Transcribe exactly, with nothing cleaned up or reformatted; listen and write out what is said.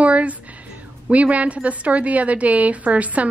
We ran to the store the other day for some